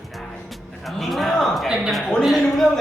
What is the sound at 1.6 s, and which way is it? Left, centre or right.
Speech, centre.